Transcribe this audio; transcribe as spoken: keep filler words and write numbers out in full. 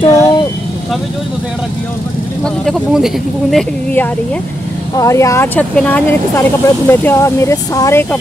तो सभी जो घुसेड़ रखी है उसमें खिचड़ी। मतलब देखो बूंदे बूंदे भी आ रही है। और यार छत पे ना आज मैंने इतने सारे कपड़े धुले थे और मेरे सारे कपड़े।